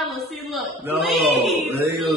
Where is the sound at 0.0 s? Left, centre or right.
Centre.